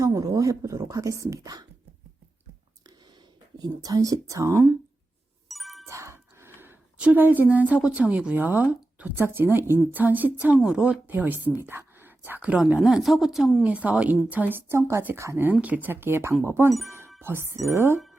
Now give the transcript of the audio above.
청으로 해보도록 하겠습니다. 인천시청. 자, 출발지는 서구청이고요. 도착지는 인천시청으로 되어 있습니다. 자, 그러면은 서구청에서 인천시청까지 가는 길찾기의 방법은 버스,